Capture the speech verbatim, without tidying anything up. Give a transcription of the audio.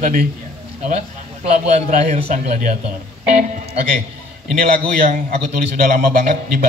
Tadi apa? Pelabuhan Terakhir Sang Gladiator. Oke, ini lagu yang aku tulis sudah lama banget di.